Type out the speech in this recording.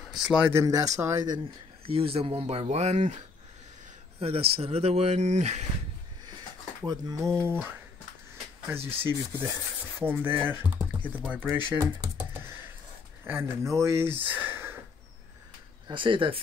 Slide them that side and use them one by one. That's another one. What more? As you see, we put the foam there, get the vibration and the noise. That's it. I